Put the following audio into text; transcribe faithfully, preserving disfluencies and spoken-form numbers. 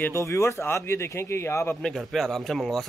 तो व्यूअर्स आप ये देखें कि आप अपने घर पे आराम से मंगवा।